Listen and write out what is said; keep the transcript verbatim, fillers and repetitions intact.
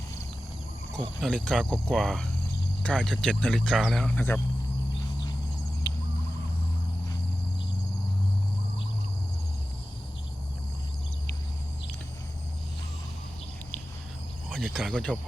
หกนาฬิกากว่าๆใกล้จะเจ็ดนาฬิกาแล้วนะครับ บรรยากาศก็จะ